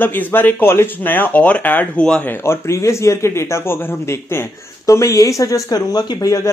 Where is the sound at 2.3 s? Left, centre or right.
Left.